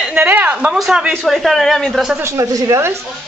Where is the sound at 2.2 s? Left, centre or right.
Right.